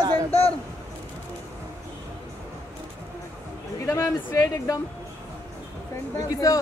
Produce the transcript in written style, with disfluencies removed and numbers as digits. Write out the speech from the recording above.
Centre. Ankita ma'am straight एकदम। Centre.